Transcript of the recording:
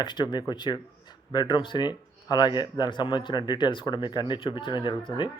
Next మీకు వచ్చి బెడ్రూమ్స్ని అలాగే దానికి సంబంధించిన డీటెయిల్స్ కూడా మీకు అన్నీ చూపించడం జరుగుతుంది.